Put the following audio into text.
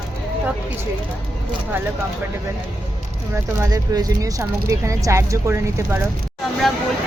সব কিছুই খুব ভালো, কমফোর্টেবল। তোমরা তোমাদের প্রয়োজনীয় সামগ্রী এখানে চার্জও করে নিতে পারো। আমরা।